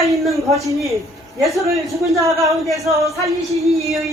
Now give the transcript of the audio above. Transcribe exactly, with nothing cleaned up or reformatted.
있는 것이니 예수를 죽은 자 가운데서 살리신 이의.